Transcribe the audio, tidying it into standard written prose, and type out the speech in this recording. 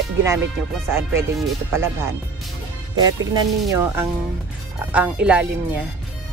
Ginamit nyo kung saan pwede nyo ito palabhan. Kaya tignan ninyo ang ilalim niya.